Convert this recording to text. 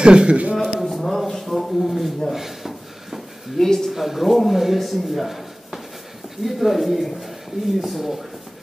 Я узнал, что у меня есть огромная семья. И травинка, и лесок.